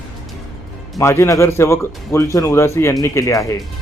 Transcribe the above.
माजी नगरसेवक गुलशन उदासी यांनी केली आहे.